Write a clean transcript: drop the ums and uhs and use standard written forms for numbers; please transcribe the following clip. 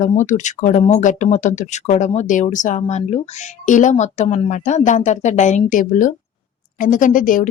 తుడుచుకోవడము, గట్టు మొత్తం తుడుచుకోవడము, దేవుడి సామాన్లు ఇలా మొత్తం అనమాట. దాని తర్వాత డైనింగ్ టేబుల్, ఎందుకంటే దేవుడి.